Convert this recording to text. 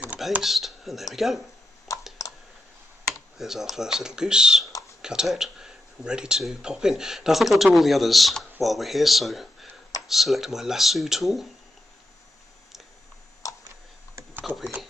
And paste, and there we go. There's our first little goose cut out, ready to pop in. Now I think I'll do all the others while we're here, so select my lasso tool, copy.